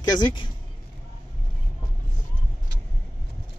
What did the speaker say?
Következik.